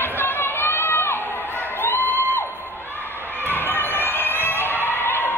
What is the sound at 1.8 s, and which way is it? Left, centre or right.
Crowd, left.